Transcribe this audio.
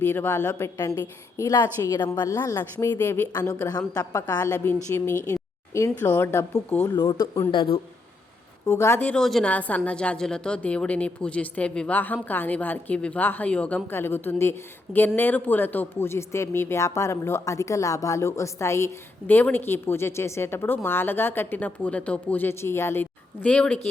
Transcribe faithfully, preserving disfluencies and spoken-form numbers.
బీరువాలో పెట్టండి. ఇలా చేయడం వల్ల లక్ష్మీదేవి అనుగ్రహం తప్పక లభించి మీ ఇంట్లో డబ్బుకు లోటు ఉండదు. ఉగాది రోజున సన్నజాజులతో దేవుడిని పూజిస్తే వివాహం కాని వారికి వివాహ యోగం కలుగుతుంది. గన్నేరు పూలతో పూజిస్తే మీ వ్యాపారంలో అధిక లాభాలు వస్తాయి. దేవునికి పూజ చేసేటప్పుడు మాలగా కట్టిన పూలతో పూజ చేయాలి. దేవుడికి.